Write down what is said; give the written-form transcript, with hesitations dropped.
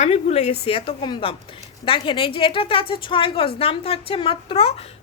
আমি ভুলে গেছি, এত কম দাম। দেখেন এই যে এটাতে আছে 6 গজ, দাম থাকছে মাত্র